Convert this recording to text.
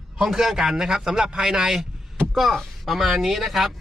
ห้องเครื่องกันนะครับสำหรับภายใน ก็ประมาณนี้นะครับ